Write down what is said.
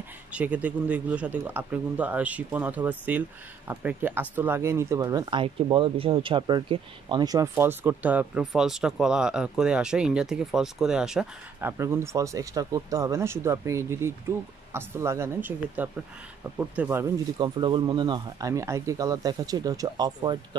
সেক্ষেত্রে কিন্তু এগুলোর সাথে আপনি কিন্তু শিপন অথবা সিল্ক আপনি একটি আস্ত লাগিয়ে নিতে পারবেন। আরেকটি বড় বিষয় হচ্ছে আপনাকে অনেক সময় ফলস করতে হয়, আপনার ফলসটা করে আসা, ইন্ডিয়া থেকে ফলস করে আসা, আপনার কিন্তু ফলস এক্সট্রা করতে হবে না, শুধু আপনি যদি একটু আস্ত লাগিয়ে নেন সেক্ষেত্রে আপনি পড়তে পারবেন যদি কমফোর্টেবল মনে না হয়। আমি আরেকটি কালার দেখাচ্ছি, এটা হচ্ছে অফ হোয়াইট।